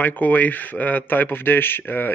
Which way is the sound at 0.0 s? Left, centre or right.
Left.